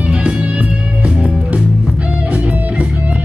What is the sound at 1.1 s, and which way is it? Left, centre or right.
Music, centre.